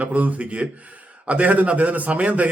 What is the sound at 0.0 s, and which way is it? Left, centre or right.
A man's voice, right.